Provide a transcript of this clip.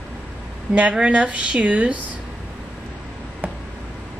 Never enough shoes.